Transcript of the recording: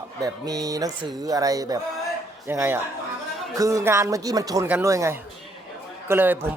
แบบมีหนังสืออะไรแบบ ยังไงอ่ะ คืองานเมื่อกี้มันชนกันด้วยไง ก็เลยผม